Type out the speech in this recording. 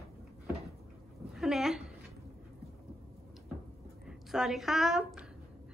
เนี่ย สวัสดีครับ